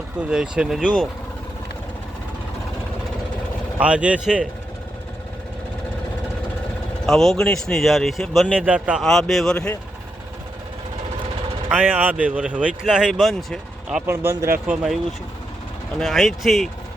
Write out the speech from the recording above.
જાય છે. ને જુઓ, આ જે છે આ 19ની જારી છે. બંને દાતા આ બે વર્ષે, અહીંયા આ બે વર્ષે. વચલા હે બંધ છે, આ પણ બંધ રાખવામાં આવ્યું છે. અને અહીંથી.